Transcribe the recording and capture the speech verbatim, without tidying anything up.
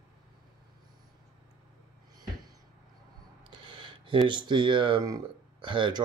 Here's the um, hairdryer.